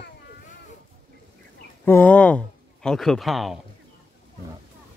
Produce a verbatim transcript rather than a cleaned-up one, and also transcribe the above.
哦，好可怕哦！嗯。